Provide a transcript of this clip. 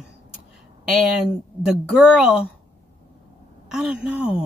And the girl, I don't know.